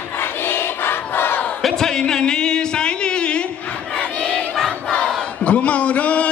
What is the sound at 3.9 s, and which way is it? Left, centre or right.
Battle cry, left.